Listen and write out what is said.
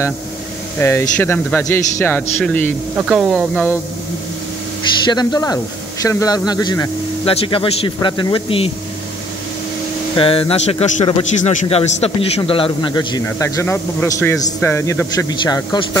7,20, czyli około no, 7 dolarów. 7 dolarów na godzinę. Dla ciekawości w Pratt & Whitney nasze koszty robocizny osiągały 150 dolarów na godzinę. Także no po prostu jest nie do przebicia koszt.